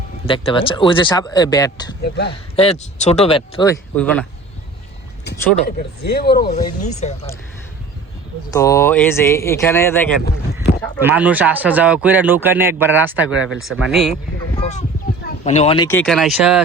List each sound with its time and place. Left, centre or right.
0.3 s speech: centre
2.0 s speech: left
2.6 s speech: centre
5.6 s speech: left
8.4 s speech: centre
10.6 s a man's voice: centre
14.6 s speech: centre